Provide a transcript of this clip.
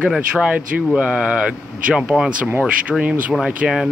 Gonna try to jump on some more streams when I can.